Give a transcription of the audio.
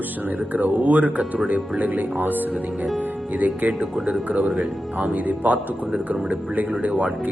இருக்கிற ஒவ்வொரு கர்த்தருடைய பிள்ளைகளை ஆசீர்வதிங்க. இதை கேட்டுக்கொண்டிருக்கிறவர்கள், ஆம், இதை பார்த்து கொண்டிருக்கிற நம்முடைய பிள்ளைகளுடைய வாழ்க்கை.